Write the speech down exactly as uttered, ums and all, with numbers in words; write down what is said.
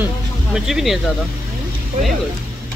मिर्ची भी नहीं है ज़्यादा। Very good.